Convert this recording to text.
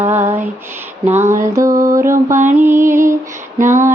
நாள்தோறும் பணியில் நான்.